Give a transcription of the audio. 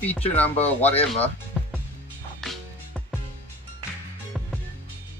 Feature number whatever.